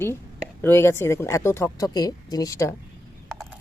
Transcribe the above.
রয়ে গেছে। দেখুন এত থকথকে জিনিসটা।